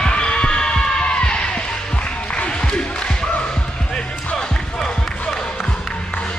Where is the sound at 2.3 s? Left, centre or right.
Left.